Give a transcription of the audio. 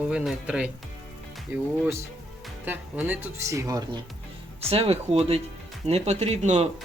3. І ось. Та, вони тут всі гарні. Все виходить. Не потрібно.